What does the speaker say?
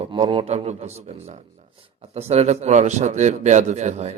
মর্মটা আপনি বুঝবেন না। আর তাছাড়া এটা কোরআনের সাথে বেয়াদবি হয়।